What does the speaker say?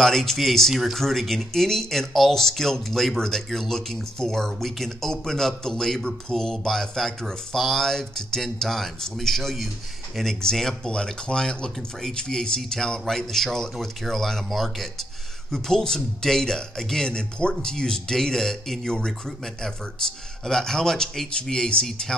About HVAC recruiting and any and all skilled labor that you're looking for, we can open up the labor pool by a factor of 5 to 10 times. Let me show you an example at a client looking for HVAC talent right in the Charlotte, North Carolina market. We pulled some data. Again, important to use data in your recruitment efforts about how much HVAC talent.